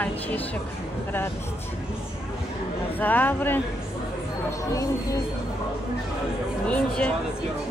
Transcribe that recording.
Мальчишек радость. Динозавры, машинки, ниндзя.